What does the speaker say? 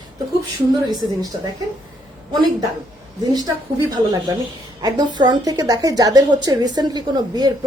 তো খুব সুন্দর হয়েছে জিনিসটা, দেখেন অনেক দারুণ জিনিসটা, খুবই ভালো লাগবে। আমি একদম ফ্রন্ট থেকে দেখাই, যাদের হচ্ছে রিসেন্টলি কোনো বিয়ের।